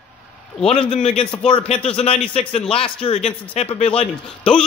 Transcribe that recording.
One of them against the Florida Panthers in 96 and last year against the Tampa Bay Lightning. Those